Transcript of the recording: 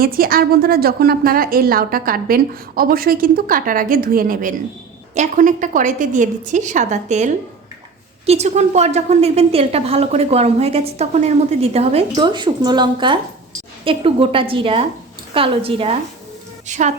নিয়েছি। আর বন্ধুরা, যখন আপনারা এই লাউটা কাটবেন অবশ্যই কিন্তু কাটার আগে ধুয়ে নেবেন। এখন একটা কড়াইতে দিয়ে দিচ্ছি সাদা তেল। কিছুক্ষণ পর যখন দেখবেন তেলটা ভালো করে গরম হয়ে গেছে, তখন এর মধ্যে দিতে হবে তো শুকনো লঙ্কা, একটু গোটা জিরা, কালো জিরা, স্বাদ।